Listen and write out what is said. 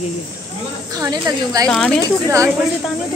खाने लगी हूँ गाइस। तानिया तू।